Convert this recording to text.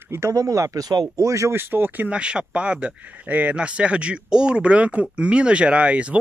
Então vamos lá, pessoal. Hoje eu estou aqui na Chapada, na Serra de Ouro Branco, Minas Gerais.